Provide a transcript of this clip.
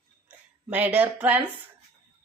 My dear friends.